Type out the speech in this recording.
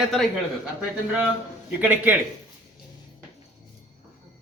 ತರ ಹೇಳ್ಬೇಕು. ಅರ್ಥ ಆಯ್ತಂದ್ರ? ಈ ಕಡೆ ಕೇಳಿ.